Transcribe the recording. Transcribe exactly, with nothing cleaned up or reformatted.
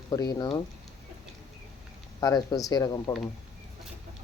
பொரியணும். அரை ஸ்பூன் சீரகம் போடணும்.